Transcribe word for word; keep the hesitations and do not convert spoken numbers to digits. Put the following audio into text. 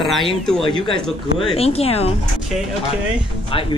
Trying to, uh, you guys look good. Thank you. Okay, okay. I, you.